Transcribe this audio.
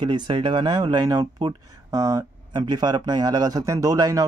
के लिए इस साइड लगाना है और line output amplifier अपना यहाँ लगा सकते हैं। दो लाइन।